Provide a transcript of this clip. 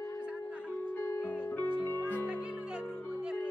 50 chili de.